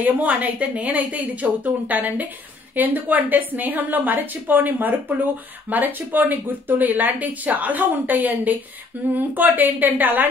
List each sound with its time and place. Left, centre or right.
0.0 s a woman's voice: right